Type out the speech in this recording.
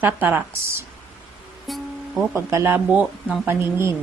Cataracts o pagkalabo ng paningin.